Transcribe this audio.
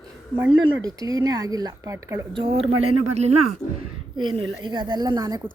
ಮಣ್ಣು ನೋಡಿ ಕ್ಲೀನೇ ಆಗಿಲ್ಲ ಪಾಟ್ಗಳು. ಜೋರು ಮಳೆನೂ ಬರಲಿಲ್ಲ, ಏನೂ ಇಲ್ಲ. ಈಗ ಅದೆಲ್ಲ ನಾನೇ.